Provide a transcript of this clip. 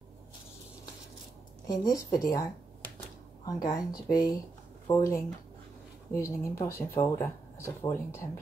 In this video I'm going to be foiling using embossing folder as a foiling template.